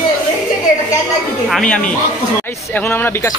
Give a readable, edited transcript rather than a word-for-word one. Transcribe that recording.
আমি এখন আমরা বিকাশ।